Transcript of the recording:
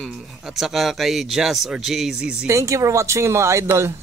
At saka kay Jazz or Gazz. Thank you for watching, mga idol.